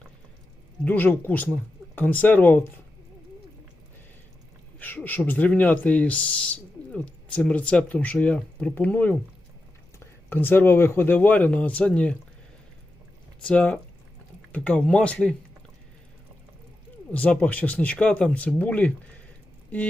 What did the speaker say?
Дуже вкусна консерва. От, щоб зрівняти із цим рецептом, що я пропоную. Консерва виходить варена, а це ні. Це така в маслі. Запах чесничка, там цибулі. І